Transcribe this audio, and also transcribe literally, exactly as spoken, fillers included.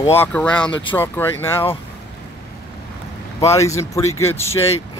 Walk around the truck right now. Body's in pretty good shape.